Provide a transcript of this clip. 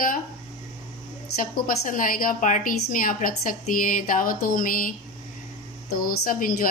सबको पसंद आएगा। पार्टीज़ में आप रख सकती है, दावतों में, तो सब इंजॉय।